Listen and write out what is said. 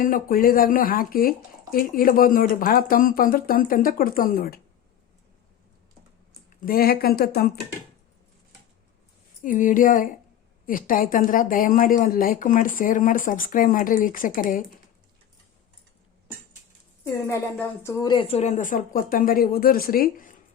ಕುಳ್ಳಿದಾಗೂ ಹಾಕಿ ಇಡ್ಬೋದು ನೋಡ್ರಿ. ಭಾಳ ತಂಪು ಅಂದ್ರೆ ತಂಪಂತ ಕೊಡ್ತಂದು ನೋಡ್ರಿ, ದೇಹಕ್ಕಂತೂ ತಂಪು. ಈ ವಿಡಿಯೋ ಇಷ್ಟ ಆಯ್ತಂದ್ರೆ ದಯಮಾಡಿ ಒಂದು ಲೈಕ್ ಮಾಡಿ, ಶೇರ್ ಮಾಡಿ, ಸಬ್ಸ್ಕ್ರೈಬ್ ಮಾಡಿರಿ ವೀಕ್ಷಕರೇ. ಇದ್ರ ಮೇಲೆ ಒಂದು ಚೂರೇ ಚೂರಿಂದ ಸ್ವಲ್ಪ ಕೊತ್ತಂಬರಿ ಉದುರಿಸ್ರಿ.